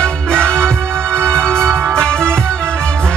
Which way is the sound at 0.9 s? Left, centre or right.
Right.